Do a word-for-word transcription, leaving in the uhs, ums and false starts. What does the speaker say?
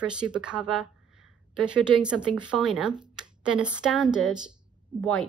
For a super cover. But if you're doing something finer, then a standard white.